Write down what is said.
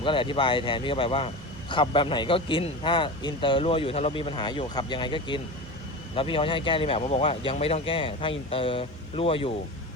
ก็เลยอธิบายแทนพี่เข้าไปว่า ขับแบบไหนก็กิน ถ้าอินเตอร์รั่วอยู่ถ้ารถมีปัญหาอยู่ขับยังไงก็กิน แล้วพี่เขาให้แก้ remap ผมบอกว่ายังไม่ต้องแก้ถ้าอินเตอร์รั่วอยู่